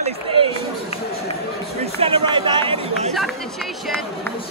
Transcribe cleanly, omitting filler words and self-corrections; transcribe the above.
We celebrate that anyway. Substitution.